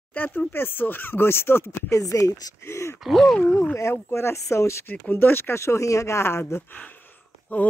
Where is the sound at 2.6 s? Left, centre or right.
Left.